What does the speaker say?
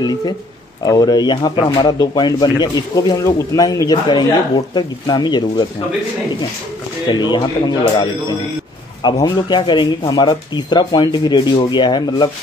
जल्दी से। और यहाँ पर हमारा 2 पॉइंट बन गया। इसको भी हम लोग उतना ही मेजर करेंगे बोर्ड तक जितना हमें ज़रूरत है, ठीक है। चलिए यहाँ तक हम लोग लगा लेते हैं। अब हम लोग क्या करेंगे कि हमारा तीसरा पॉइंट भी रेडी हो गया है, मतलब।